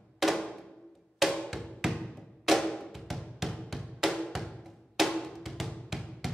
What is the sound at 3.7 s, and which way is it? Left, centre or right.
Music, centre.